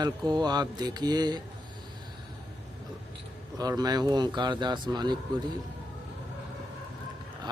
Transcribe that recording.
को आप देखिए। और मैं हूं ओंकार दास मानिकपुरी।